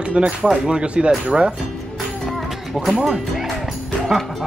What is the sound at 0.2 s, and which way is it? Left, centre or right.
Speech, right.